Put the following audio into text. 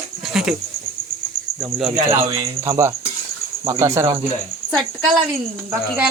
दमलो बिचारा. थांबा, माका असं राहून दे. चटका लावीन, बाकी काय.